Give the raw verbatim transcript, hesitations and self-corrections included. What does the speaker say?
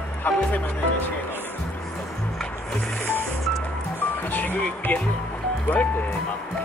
밤을 새면은 몇 시간이 나오냐면 지금 우리 옛날 그거 할 때 막.